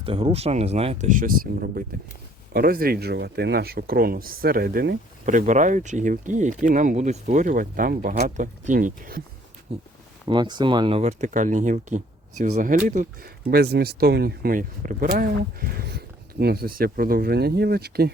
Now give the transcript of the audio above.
Груша, не знаєте, що з цим робити. Розріджувати нашу крону зсередини, прибираючи гілки, які нам будуть створювати там багато тіні. Максимально вертикальні гілки. Ці взагалі тут беззмістовні, ми їх прибираємо. У нас ось є продовження гілочки.